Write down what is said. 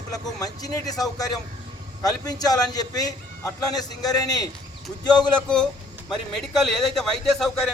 మంచినీటి సౌకర్యం కల్పించాలని చెప్పి, అట్లానే సింగరేణి ఉద్యోగులకు మరి మెడికల్ ఏదైతే వైద్య సౌకర్యం.